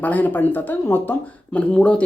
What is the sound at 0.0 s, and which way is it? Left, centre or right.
Speech, left.